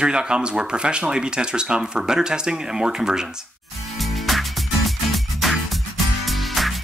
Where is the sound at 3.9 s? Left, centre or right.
Centre.